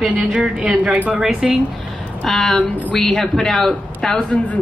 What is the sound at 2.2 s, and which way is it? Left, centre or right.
A woman's voice, centre.